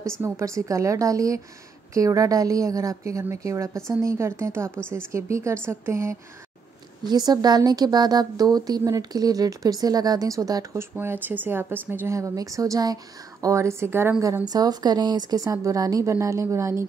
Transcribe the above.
इसमें ऊपर से कलर डालिए, केवड़ा डालिए। अगर आपके घर में केवड़ा पसंद नहीं करते हैं तो आप उसे स्किप भी कर सकते हैं। ये सब डालने के बाद आप 2-3 मिनट के लिए लिड फिर से लगा दें, सो that खुशबुएं अच्छे से आपस में जो है वो मिक्स हो जाएं। और इसे गरम गरम सर्व करें। इसके साथ बुरानी बना लें। बुरानी।